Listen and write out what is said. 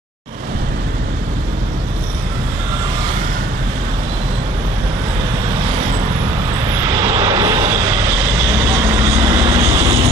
(no speech)